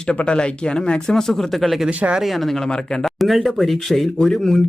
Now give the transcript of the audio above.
ഇഷ്ടപ്പെട്ട ലൈക്ക് ചെയ്യാനും മാക്സിമം സുഹൃത്തുക്കളിലേക്ക് ഇത് ഷെയർ ചെയ്യാനും നിങ്ങൾ മറക്കേണ്ട. നിങ്ങളുടെ പരീക്ഷയിൽ ഒരു.